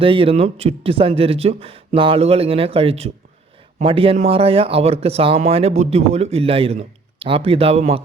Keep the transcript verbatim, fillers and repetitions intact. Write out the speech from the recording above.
ഇരുന്നും ചുറ്റി സഞ്ചരിച്ചും നാളുകൾ ഇങ്ങനെ കഴിച്ചു. മടിയന്മാരായ അവർക്ക് സാമാന്യ ബുദ്ധി പോലും ഇല്ലായിരുന്നു. ആ പിതാവ്.